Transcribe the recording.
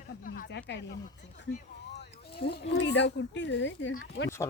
যা কাড়িয়ে নিচ্ছে। কুটিটাও কুটি।